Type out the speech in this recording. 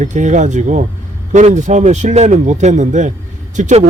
이렇게 해가지고 그거는 이제 처음에 신뢰는 못했는데 직접.